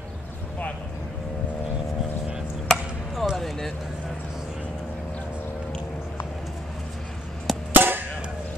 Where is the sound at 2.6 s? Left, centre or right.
Centre.